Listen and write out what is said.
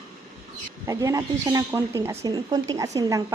Lagyan natin siya ng konting asin. Konting asin lang.